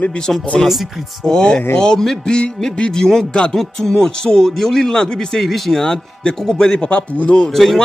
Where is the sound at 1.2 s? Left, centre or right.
Left; by 5.8 s centre.